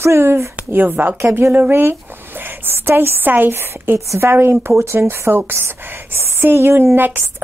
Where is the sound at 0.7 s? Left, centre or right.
Right.